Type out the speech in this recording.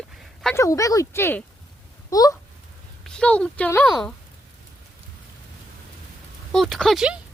3,500호 있지? 어? 비가 오고 있잖아. 어떡하지?